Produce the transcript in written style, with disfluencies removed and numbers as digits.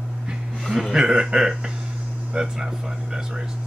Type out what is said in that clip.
That's not funny. That's racist.